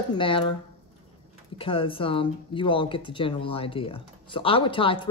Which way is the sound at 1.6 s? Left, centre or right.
Centre.